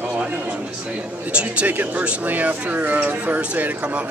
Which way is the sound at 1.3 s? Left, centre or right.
Centre.